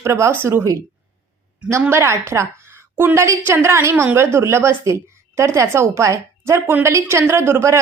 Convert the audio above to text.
प्रभाव सुरू होईल. नंबर 18, कुंडलीत चंद्र आणि मंगळ दुर्बल असतील तर त्याचा उपाय. जर कुंडलीत चंद्र दुर्बल